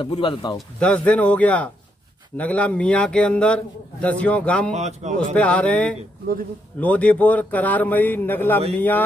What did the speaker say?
पूरी बात बताओ। 10 दिन हो गया नगला मियाँ के अंदर दसियों गांव उस पे आ रहे हैं, लोधीपुर, करारमई, नगला मियाँ।